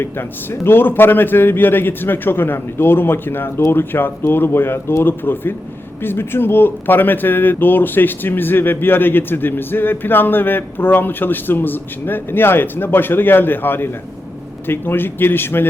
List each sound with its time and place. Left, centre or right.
0.0 s speech: left